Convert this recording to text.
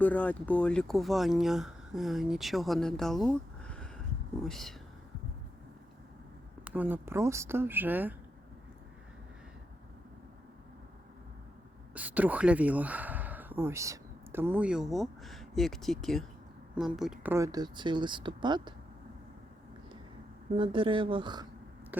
Збирати, бо лікування нічого не дало. Ось. Воно просто вже струхлявіло. Ось. Тому його, як тільки, мабуть, пройде цей листопад на деревах, то